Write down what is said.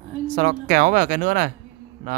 Sau đó kéo vào cái nữa này.